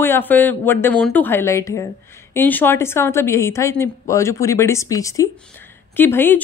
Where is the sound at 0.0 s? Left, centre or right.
Centre.